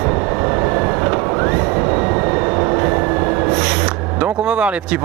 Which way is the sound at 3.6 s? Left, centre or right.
Centre.